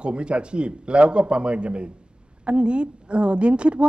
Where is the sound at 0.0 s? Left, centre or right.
Right.